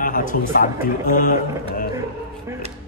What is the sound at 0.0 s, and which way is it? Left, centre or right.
A man's voice, left.